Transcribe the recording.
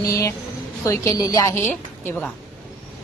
सोय केलेली आहे. हे बघा.